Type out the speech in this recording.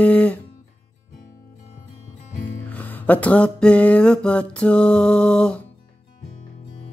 Attraper le bateau.